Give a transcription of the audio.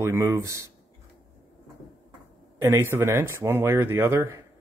Moves an eighth of an inch one way or the other.